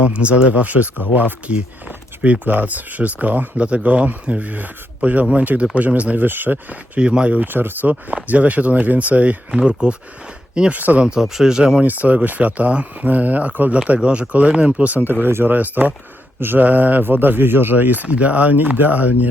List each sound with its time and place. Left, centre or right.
0.0 s speech: right
6.2 s speech: right
7.0 s speech: right
7.4 s speech: right
10.5 s speech: right
10.8 s speech: right
11.0 s speech: centre
11.8 s speech: right
15.5 s speech: right
16.6 s speech: right